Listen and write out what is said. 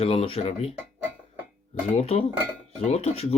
Zielono się robi. Złoto? Złoto czy